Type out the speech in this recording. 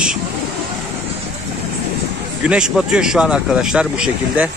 Güneş batıyor şu an arkadaşlar bu şekilde.